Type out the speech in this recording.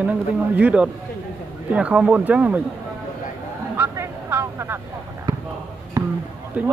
ហ្នឹងទិញមកយឺតអត់ទិញអាខោមុនអញ្ចឹងហ្មង អត់ទេខោកណាត់ធម្មតា។ ទិញ។